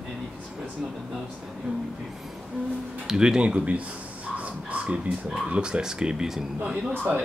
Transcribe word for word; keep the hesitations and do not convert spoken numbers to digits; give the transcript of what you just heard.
And if it's pressing on the nerves, then it will be painful. Mm. You do think it could be scabies or not? It looks like scabies in. No, it looks like.